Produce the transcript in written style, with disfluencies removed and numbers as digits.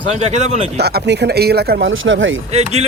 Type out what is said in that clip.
আমি ব্যাকে যাবো নাকি? তা আপনি এখানে এই এলাকার মানুষ না ভাই? এই।